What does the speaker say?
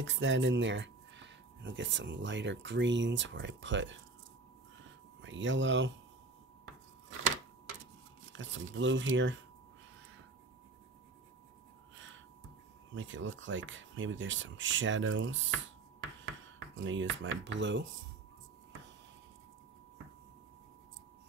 Mix that in there. And I'll get some lighter greens where I put my yellow. Got some blue here. Make it look like maybe there's some shadows. I'm going to use my blue.